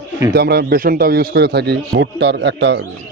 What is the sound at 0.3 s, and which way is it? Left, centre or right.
Speech, right.